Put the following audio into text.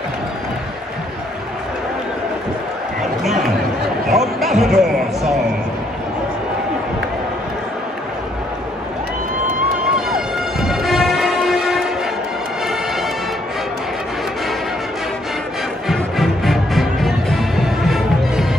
And now, the Matador Song.